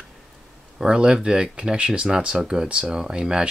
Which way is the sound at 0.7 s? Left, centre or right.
Centre.